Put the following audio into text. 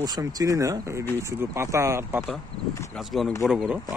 অবশ্য আমি চিনি না, এটি শুধু পাতা আর পাতা, গাছগুলো অনেক বড় বড়।